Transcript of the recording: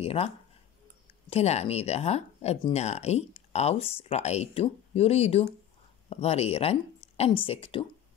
تلاميذها أبنائي أوس رأيت يريد ضريرا أمسكت.